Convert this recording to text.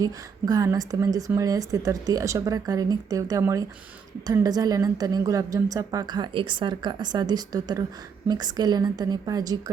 घाण असते म्हणजेच मळी असते, तर ती अशा प्रकारे निघते. त्यामुळे थंड झाल्यानंतर गुलाबजामचा पाक हा एकसारखा असा दिसतो. तर मिक्स केल्यानंतर भाजी.